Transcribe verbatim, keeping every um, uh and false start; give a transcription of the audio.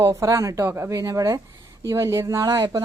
ഓഫറാണ് കേട്ടോ. പിന്നെ ഇവിടെ ഈ വലിയ പെരുന്നാളായപ്പോൾ.